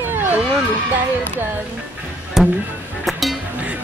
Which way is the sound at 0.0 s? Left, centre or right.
Right.